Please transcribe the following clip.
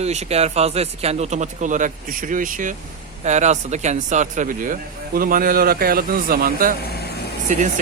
Işık eğer fazlaysa kendi otomatik olarak düşürüyor ışığı. Eğer azsa da kendisi artırabiliyor. Bunu manuel olarak ayarladığınız zaman da istediğiniz